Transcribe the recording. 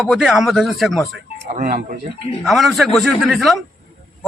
সভাপতি আহমদ হোসেন শেখ মশাই। আপনার নাম পরিচয়? আমার নাম শেখ বশিরউদ্দিন ইসলাম।